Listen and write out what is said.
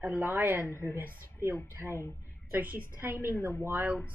A lion who has feel tame. So she's taming the wild.